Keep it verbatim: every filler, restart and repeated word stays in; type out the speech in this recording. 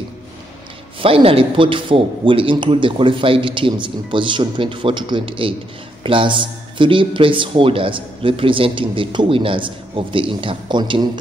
Finally, pot four will include the qualified teams in position twenty-four to twenty-eight, plus three placeholders representing the two winners of the Intercontinental.